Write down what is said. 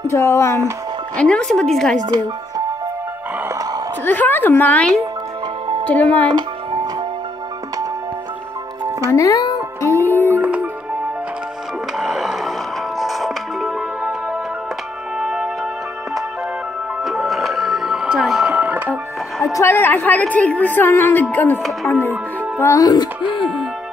So, I never seen what these guys do. So they're kind of like a mine. To the mine. Find out, and sorry. Oh, I try to take this on the phone.